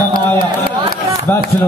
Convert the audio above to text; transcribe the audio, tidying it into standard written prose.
സ്മാഷിലൂടെ.